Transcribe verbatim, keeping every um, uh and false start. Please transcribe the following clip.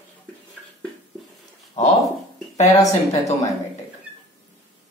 Of parasympathomimetic.